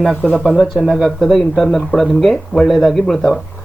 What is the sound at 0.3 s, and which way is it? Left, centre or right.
Speech, centre.